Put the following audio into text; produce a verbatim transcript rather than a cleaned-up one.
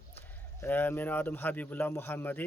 E, meni adım Habibullah Muhammadi.